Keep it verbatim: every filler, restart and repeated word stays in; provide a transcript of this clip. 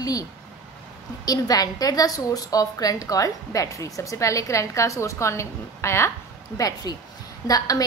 Invented the source of current called battery. सबसे पहले current का सोर्स कौन आया? Battery. The.